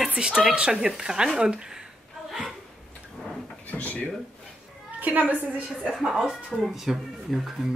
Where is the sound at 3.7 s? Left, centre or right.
Left.